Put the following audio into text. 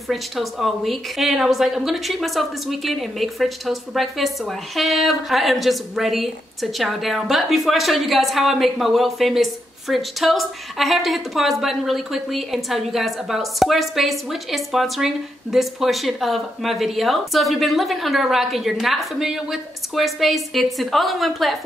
French toast all week, and I was like, I'm gonna treat myself this weekend and make French toast for breakfast. So I have. I am just ready to chow down. But before I show you guys how I make my world famous French toast, I have to hit the pause button really quickly and tell you guys about Squarespace, which is sponsoring this portion of my video. So if you've been living under a rock and you're not familiar with Squarespace, it's an all-in-one platform.